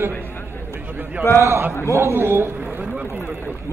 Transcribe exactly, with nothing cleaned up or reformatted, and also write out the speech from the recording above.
Par Manduro.